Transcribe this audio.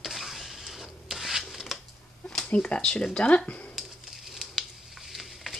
I think that should have done it.